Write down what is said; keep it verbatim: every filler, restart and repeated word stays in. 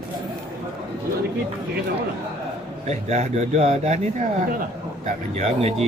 Eh, dah dua-dua dah ni dah. Tak kerja mengaji.